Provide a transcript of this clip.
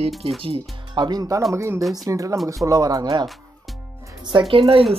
8 kg அப்படின்னு தான் நமக்கு இந்த சிலிண்டர் நமக்கு சொல்ல வராங்க. செகண்டாக இந்த